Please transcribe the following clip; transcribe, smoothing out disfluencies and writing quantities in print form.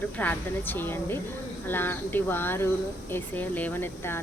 ప్రార్థన చేయండి. అలాంటి వారును యేసయ్య లేవనెత్తాలి.